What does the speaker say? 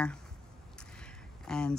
And